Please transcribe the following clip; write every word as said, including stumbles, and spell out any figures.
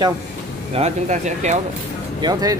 Trong đó chúng ta sẽ kéo kéo thế.